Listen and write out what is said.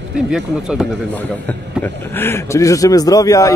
W tym wieku, no co będę wymagał? Czyli życzymy zdrowia.